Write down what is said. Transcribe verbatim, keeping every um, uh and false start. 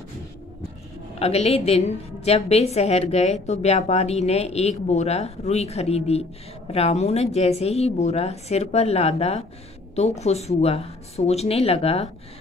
अगले दिन जब वे शहर गए तो व्यापारी ने एक बोरा रुई खरीदी। रामू ने जैसे ही बोरा सिर पर लादा तो खुश हुआ। सोचने लगा।